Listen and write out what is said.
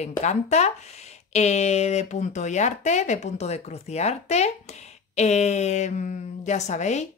Encanta, de Punto y Arte, de Punto de Cruz y Arte. Ya sabéis.